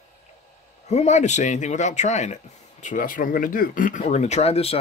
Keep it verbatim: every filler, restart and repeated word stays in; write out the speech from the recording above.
Who am I to say anything without trying it? So that's what I'm gonna do. We're gonna try this out.